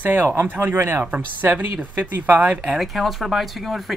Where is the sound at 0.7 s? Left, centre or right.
Right.